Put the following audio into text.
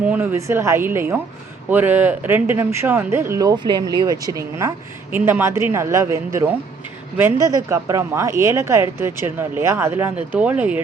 3 whistle ஹைலையும் ஒரு 2 நிமிஷம் வந்து லோ ஃப்ளேம்லேயும் வச்சுட்டிங்கன்னா இந்த மாதிரி நல்லா வெந்துடும். வெந்ததுக்கு அப்புறமா ஏலக்காய் எடுத்து வச்சுருந்தோம் இல்லையா, அதில் அந்த தோலை.